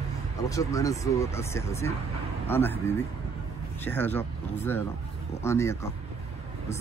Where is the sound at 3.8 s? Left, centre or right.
Centre.